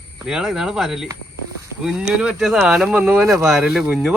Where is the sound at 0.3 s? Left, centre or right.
Centre.